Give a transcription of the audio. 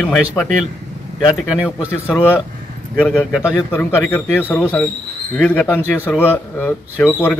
महेश पाटील, या ठिकाणी उपस्थित सर्व गटाचे तरुण कार्यकर्ते, सर्व विविध गटांचे सर्व सेवकवर्ग.